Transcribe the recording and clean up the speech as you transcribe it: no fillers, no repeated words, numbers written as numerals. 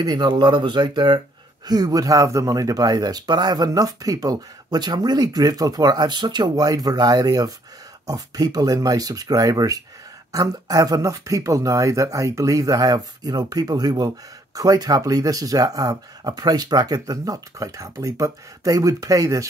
Maybe not a lot of us out there who would have the money to buy this, but I have enough people, which I'm really grateful for. I have such a wide variety of people in my subscribers, and I have enough people now that I believe that I have, you know, people who will quite happily, this is a price bracket that not quite happily, but they would pay this.